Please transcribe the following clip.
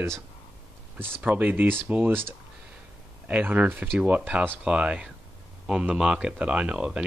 This is probably the smallest 850 watt power supply on the market that I know of.